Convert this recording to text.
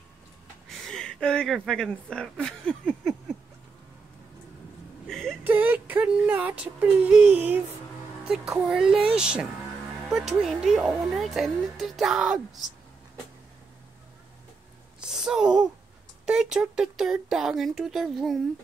I think we're fucking this up. They could not believe the correlation between the owners and the dogs. So they took the third dog into the room.